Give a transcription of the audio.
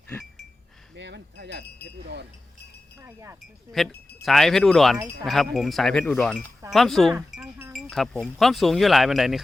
แม่มันทายาทเพชรอุดร ถ้าอยาก เพชรสายเพชรอุดรนะครับ ผมสายเพชรอุดร ความสูง ห่าง ครับผมความสูงอยู่หลายบันไดนี่